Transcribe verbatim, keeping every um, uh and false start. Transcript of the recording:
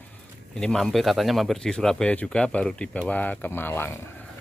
Ini mampir, katanya mampir di Surabaya juga, baru dibawa ke Malang.